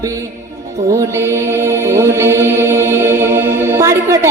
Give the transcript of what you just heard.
പോലെ പോലെ. പാടിക്കോട്ടെ.